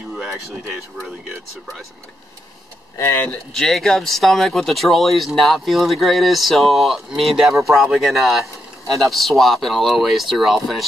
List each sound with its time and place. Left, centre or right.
0.1 s a sound: centre
0.7 s speech: centre
3.0 s speech: left
3.5 s speech: centre